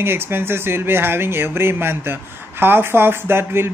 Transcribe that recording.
Expenses you will be having every month. Half of that will